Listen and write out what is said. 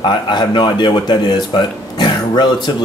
I have no idea what that is, but relatively